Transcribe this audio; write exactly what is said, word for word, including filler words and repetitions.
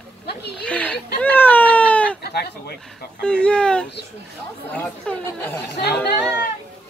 Lucky you. Yeah. It takes a week to stop coming Yeah. out.